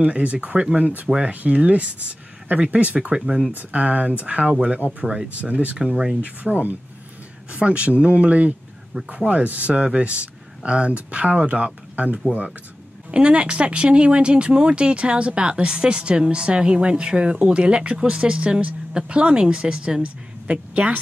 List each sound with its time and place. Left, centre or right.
0.0 s speech: right
3.5 s speech: right